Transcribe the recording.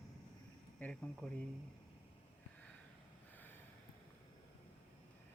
এরকম করি।